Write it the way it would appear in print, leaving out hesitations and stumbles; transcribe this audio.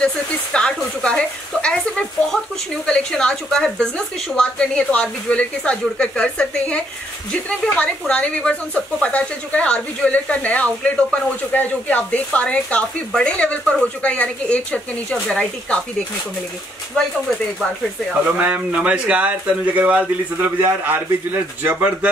जैसे कि स्टार्ट हो चुका है, तो ऐसे में बहुत कुछ न्यू कलेक्शन आ चुका है। बिजनेस की शुरुआत करनी है तो आरबी ज्वेलर के साथ जुड़कर कर सकते हैं। जितने भी हमारे पुराने व्यूअर्स उन सबको पता चल चुका है आरबी ज्वेलर का नया आउटलेट ओपन हो चुका है, जो कि आप देख पा रहे हैं काफी बड़े लेवल पर हो चुका है, यानी कि एक छत के नीचे वैरायटी काफी देखने को मिलेगी। Welcome करते हैं एक बार फिर से। हेलो मैम, नमस्कार। तनुज अग्रवाल, दिल्ली सदर बाजार, आरबी ज्वेलर्स। जबरदस्त।